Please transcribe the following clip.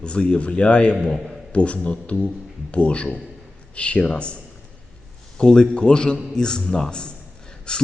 Виявляємо повноту Божу. Ще раз, коли кожен із нас